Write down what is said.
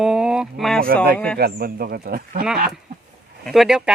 มาสอง มันก็ได้คือกันมันตัวกันตัว เนาะตัวเดียวกัน